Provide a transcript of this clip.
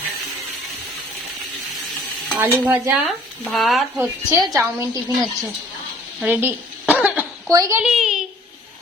আলু ভাজা, ভাত হচ্ছে, চাউমিন টিফিন হচ্ছে, রেডি। কই গেলি?